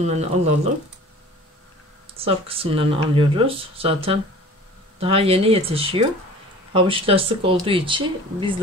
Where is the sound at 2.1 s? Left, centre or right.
Centre.